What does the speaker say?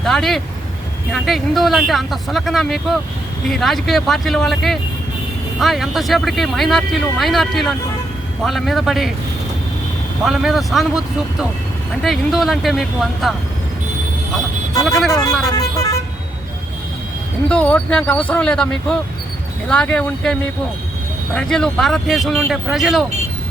దాడి అంటే హిందువులంటే అంత సులకన మీకు ఈ రాజకీయ పార్టీల వాళ్ళకి? ఎంతసేపటికి మైనార్టీలు మైనార్టీలు అంటూ వాళ్ళ మీద పడి వాళ్ళ మీద సానుభూతి చూపుతూ, అంటే హిందువులంటే మీకు అంత చులకనగా ఉన్నారా మీకు? హిందూ ఓట్ బ్యాంక్ అవసరం లేదా మీకు? ఇలాగే ఉంటే మీకు ప్రజలు, భారతదేశంలో ఉండే ప్రజలు.